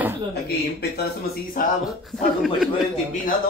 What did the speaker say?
حکیم پطرس مسیح صاحب، سانوں مشورے طبی نہ دیو۔